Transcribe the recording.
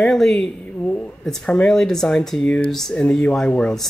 It's primarily designed to use in the UI world.